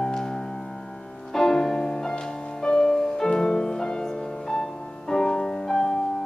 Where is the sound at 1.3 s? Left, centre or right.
Centre.